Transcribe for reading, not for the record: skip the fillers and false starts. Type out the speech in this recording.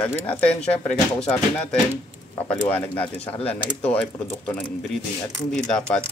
Gagawin natin, syempre, kakausapin natin, papaliwanag natin sa kanila na ito ay produkto ng inbreeding at hindi dapat